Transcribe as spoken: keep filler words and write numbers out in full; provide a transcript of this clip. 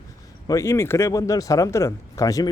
뭐 이미 그래 본들 사람들은 관심.